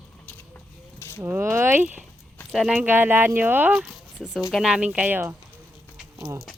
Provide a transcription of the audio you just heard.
Uy, saan ang gala nyo? Susugan namin kayo. Oh.